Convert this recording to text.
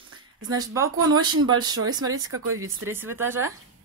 Значит, балкон очень большой. Смотрите, какой вид с третьего этажа.